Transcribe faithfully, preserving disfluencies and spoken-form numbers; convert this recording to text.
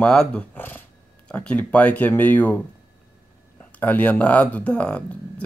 Aquele pai que é meio alienado da,